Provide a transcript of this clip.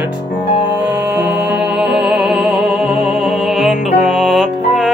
Tendre.